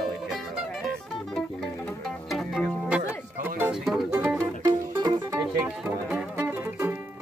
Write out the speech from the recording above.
It takes longer.